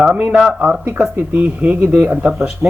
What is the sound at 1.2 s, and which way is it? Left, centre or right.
Speech, right.